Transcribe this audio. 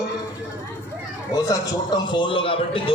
బహుశా చూడటం ఫోన్లో కాబట్టి.